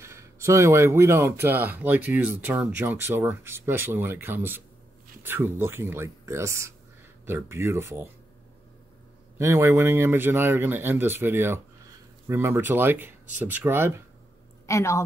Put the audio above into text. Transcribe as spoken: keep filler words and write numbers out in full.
So anyway, we don't uh, like to use the term junk silver, especially when it comes to looking like this. They're beautiful. Anyway, Winning Image and I are gonna end this video. Remember to like, subscribe, And all.